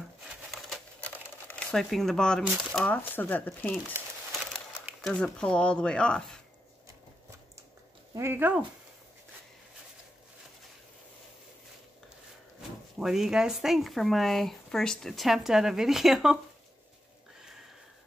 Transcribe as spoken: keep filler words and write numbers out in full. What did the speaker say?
Swiping the bottoms off so that the paint doesn't pull all the way off. There you go. What do you guys think for my first attempt at a video?